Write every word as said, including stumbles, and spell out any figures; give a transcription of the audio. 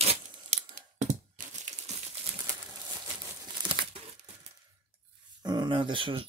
Oh no, this was.